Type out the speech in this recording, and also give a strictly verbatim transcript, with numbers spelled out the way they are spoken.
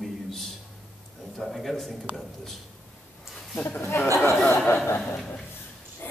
Movies. I thought, I gotta think about this.